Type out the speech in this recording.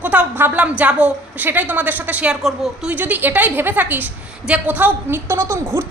কোথাও ভাবলাম যাব, সেটাই তোমাদের সাথে শেয়ার করব। তুই যদি এটাই ভেবে থাকিস যে কোথাও নিত্য নতুন ঘুরতে।